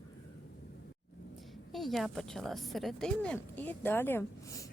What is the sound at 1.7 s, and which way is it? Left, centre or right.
A woman's voice, centre.